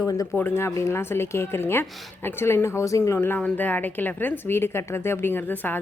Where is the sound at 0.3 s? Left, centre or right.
Left.